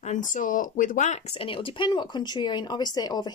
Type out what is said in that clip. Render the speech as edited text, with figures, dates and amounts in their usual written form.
And so with wax, and it'll depend what country you're in, obviously over